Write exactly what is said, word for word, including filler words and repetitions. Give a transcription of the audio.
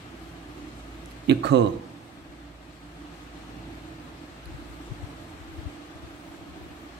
ये ख।